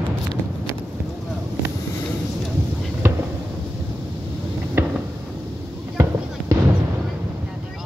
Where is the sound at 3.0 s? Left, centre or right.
Right.